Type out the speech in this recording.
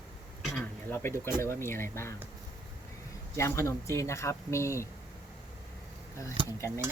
เดี๋ยวเราไปดูกันเลยว่ามีอะไรบ้าง ยำขนมจีนนะครับ มี เห็นกันไหมนะ